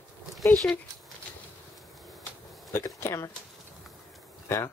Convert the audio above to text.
Hey, sugar. Look at the camera. Now.